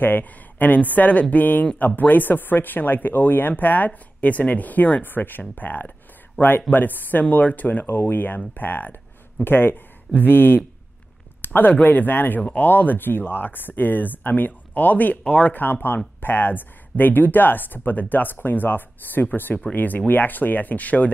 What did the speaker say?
Okay, and instead of it being abrasive friction like the OEM pad, it's an adherent friction pad, right? But it's similar to an OEM pad, okay? The other great advantage of all the G-LOCs is, I mean, all the R compound pads, they do dust, but the dust cleans off super, super easy. We actually, I think, showed